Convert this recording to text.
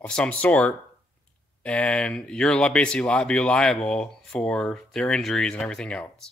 of some sort, and you're basically be liable for their injuries and everything else.